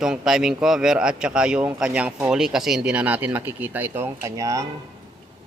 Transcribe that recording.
Itong timing cover at saka yung kanyang pulley kasi hindi na natin makikita itong kanyang.